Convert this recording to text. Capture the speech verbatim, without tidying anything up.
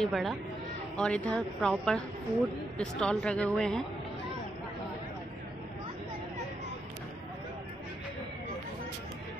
बड़ा। और इधर proper food stall लगे हुए हैं।